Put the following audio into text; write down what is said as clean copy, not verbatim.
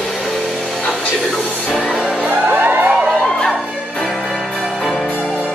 I'm typical.